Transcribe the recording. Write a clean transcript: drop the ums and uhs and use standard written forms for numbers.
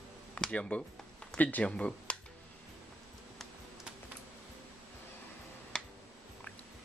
Jumbo. Jumbo.